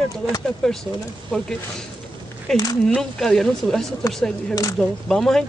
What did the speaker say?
A todas estas personas, porque ellos nunca dieron su brazo a torcer, dijeron, no, vamos a